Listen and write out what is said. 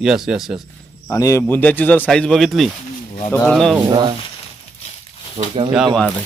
Yes, आणि बुंद्याची जर size बघितली तर पूर्ण थोडक्यामध्ये. क्या बात आहे.